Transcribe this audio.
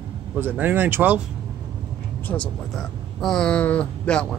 Was it 9912? Something like that. That one.